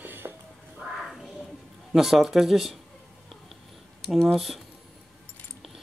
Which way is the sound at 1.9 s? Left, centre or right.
Centre.